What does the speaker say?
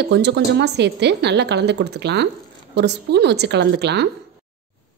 கொஞ்சம் கொஞ்சமாக சேர்த்து நல்லா கலந்து கொடுத்துக்கலாம். ஒரு ஸ்பூன் வச்சு கலந்துக்கலாம்.